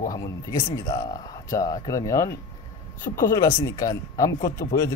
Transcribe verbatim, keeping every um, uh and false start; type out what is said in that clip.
하면 되겠습니다. 자, 그러면 수컷을 봤으니까 암컷도 보여드립니다.